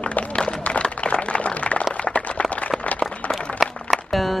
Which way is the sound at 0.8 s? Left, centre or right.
Left.